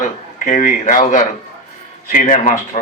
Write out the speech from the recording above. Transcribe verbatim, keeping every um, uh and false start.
KV రావు గారు, senior master.